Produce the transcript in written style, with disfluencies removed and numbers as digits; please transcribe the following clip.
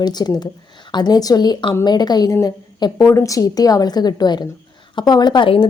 ചിലവഴിച്ചിരുന്നത്. അതിനെ ചൊല്ലി അമ്മയുടെ കയ്യിൽ നിന്ന് എപ്പോഴും ചീത്തയും അവൾക്ക് കിട്ടുമായിരുന്നു. അപ്പോൾ അവൾ പറയുന്നത്.